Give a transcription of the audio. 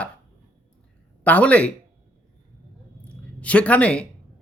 তাহলে সেখানে।